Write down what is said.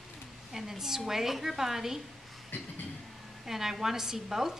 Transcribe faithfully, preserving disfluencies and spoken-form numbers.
And then sway her body. And I want to see both.